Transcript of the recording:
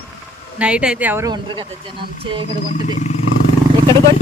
Night అయితే ఎవరు ఉండరు కదా జనాలు, చీకటిగా ఉంటుంది. ఇక్కడ కూడా.